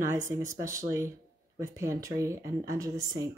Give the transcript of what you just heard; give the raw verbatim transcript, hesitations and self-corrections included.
Especially with pantry and under the sink.